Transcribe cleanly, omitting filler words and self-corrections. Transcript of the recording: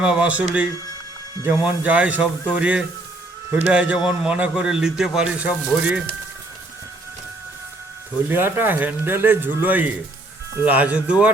বাসুলি যেমন যায় সব তরিয়ে, থলিয়ায় যেমন মনে করে লিতে পারি সব ভরিয়ে। থলিয়াটা হ্যান্ডেলে ঝুলাইয়ে লাজ দেওয়া।